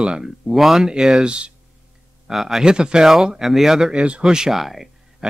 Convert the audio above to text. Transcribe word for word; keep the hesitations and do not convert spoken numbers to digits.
One is uh, Ahithophel and the other is Hushai.